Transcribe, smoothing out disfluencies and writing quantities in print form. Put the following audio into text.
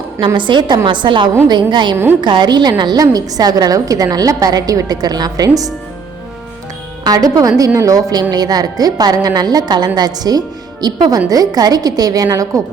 நம்ம சேர்த்த மசாலாவும் வெங்காயமும் கறியில் நல்லா மிக்ஸ் ஆகுற அளவுக்கு இதை நல்லா பரட்டி விட்டுக்கிறலாம் ஃப்ரெண்ட்ஸ். அடுப்பு வந்து இன்னும் லோ ஃப்ளேம்லேயே தான் இருக்குது. பாருங்கள், நல்லா கலந்தாச்சு. இப்போ வந்து கறிக்கு தேவையான அளவுக்கு.